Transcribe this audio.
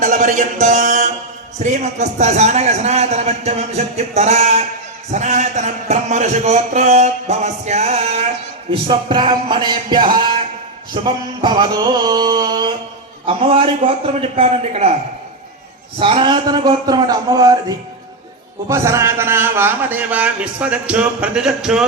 పర్యంత శ్రీమద్వస్త సానగ సనాతన పంచవింశత్యుత్తర సనాతన బ్రహ్మర్షి గోత్రోద్భవస్య విశ్వబ్రాహ్మణేభ్యః శుభం భవతు. అమ్మవారి గోత్రం చెప్పానండి ఇక్కడ. సనాతన గోత్రం అంటే అమ్మవారిది. ఉపసనాతన వామదేవ విశ్వదక్షో ప్రతిచక్షో.